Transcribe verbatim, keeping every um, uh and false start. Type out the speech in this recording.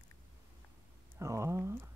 Aw.